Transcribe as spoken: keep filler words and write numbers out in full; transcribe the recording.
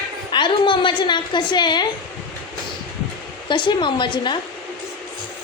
आरू, मम्माचे नाक कसे आहे? कसे मम्माचे नाक?